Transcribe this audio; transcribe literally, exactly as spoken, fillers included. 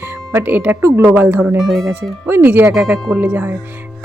But এটা একটু global ধরনের হয়ে গেছে, ওই নিজে একা একা করলে যা হয়।